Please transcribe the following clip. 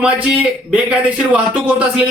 बेकायदेशीर वाहतूक होत असलेली.